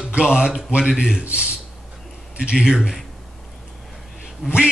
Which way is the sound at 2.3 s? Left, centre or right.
Right.